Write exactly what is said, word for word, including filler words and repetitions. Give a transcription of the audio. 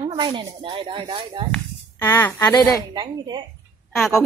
Nó bay này này, đây đây đây đấy. Thì là À, à đây đây. mình đánh như thế. Đây À có. là.